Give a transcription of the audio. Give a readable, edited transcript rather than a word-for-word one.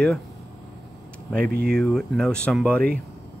Maybe you know somebody.